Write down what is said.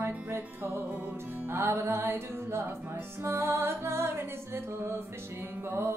Red coat. Ah, but I do love my smuggler in his little fishing boat.